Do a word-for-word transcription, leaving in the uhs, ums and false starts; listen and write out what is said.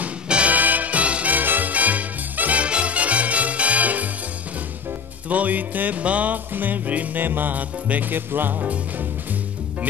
Твоите бакнежи немаат веќе план.